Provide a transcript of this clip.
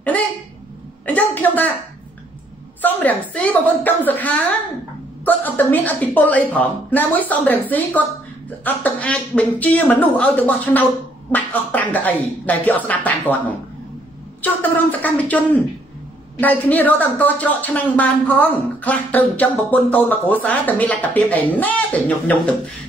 នេះអញ្ចឹងខ្ញុំថា សំរងស៊ីបងប្អូន កឹមសុខាគាត់អត់តែមានអធិពលអីផងណាមួយ សំរងស៊ីគាត់អត់ទាំងអាចបញ្ជាមនុស្សឲ្យទៅបោះឆ្នោតបាត់អស់5កៅអីដែលគេអត់ស្ដាប់តាមគាត់នោះ។ ចុះតម្រង់សកម្មជនដែលគ្នារត់តែអង្គច្រកឆ្នាំងបានផង ខ្លះត្រូវចិញ្ចឹមប្រពន្ធកូនមកគ្រួសារ តែមានលទ្ធភាពឯណាទៅញុះញង់ទៅ។